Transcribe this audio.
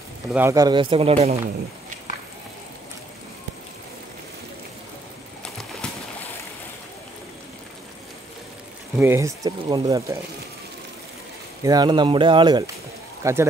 ഇവിടുത്തെ ആൾക്കാർ വേസ്റ്റ് കൊണ്ടവിടെയാണ് വന്നത്. വേസ്റ്റൊക്കെ കൊണ്ട് നട്ടാണ്. ഇതാണ് നമ്മുടെ ആളുകൾ കച്ചട.